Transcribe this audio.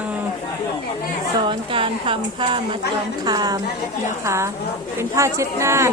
สอนการทำผ้ามัดย้อมคามนะคะ เป็นผ้าเช็ดหน้า